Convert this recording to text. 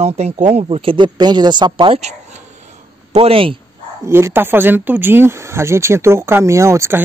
Não tem como, porque depende dessa parte. Porém, ele tá fazendo tudinho. A gente entrou com o caminhão, descarregou.